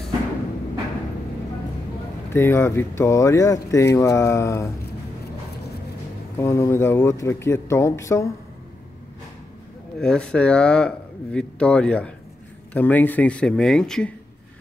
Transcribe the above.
Tenho a Vitória, tenho a... Qual é o nome da outra aqui? É Thompson. Essa é a Vitória, também sem semente.